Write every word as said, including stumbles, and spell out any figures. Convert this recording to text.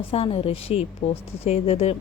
ഋഷി post ചെയ്തത്.